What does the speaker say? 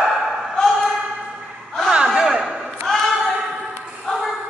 Over. Come on, do it. Over. Over.